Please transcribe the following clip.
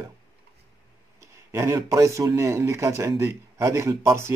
يعني ال pression اللي كانت عندي هذيك ال partielle.